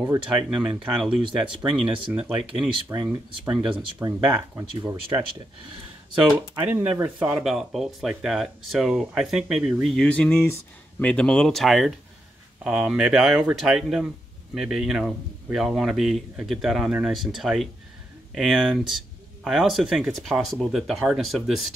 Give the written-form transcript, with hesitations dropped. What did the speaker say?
Over tighten them and kind of lose that springiness, and that, like any spring, spring doesn't spring back once you've overstretched it. So I didn't never thought about bolts like that. So I think maybe reusing these made them a little tired. Maybe I over tightened them. Maybe, you know, we all want to be get that on there nice and tight. And I also think it's possible that the hardness of this